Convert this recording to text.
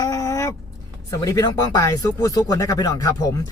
บ สวัสดีพี่น้องป้องปายซุกผู้ซุกคนนะครับพี่น้องครับผม